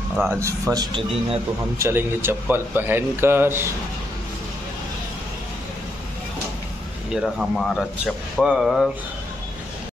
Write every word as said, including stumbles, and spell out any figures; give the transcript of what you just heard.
और आज फर्स्ट दिन है तो हम चलेंगे चप्पल पहनकर। ये रहा हमारा चप्पल।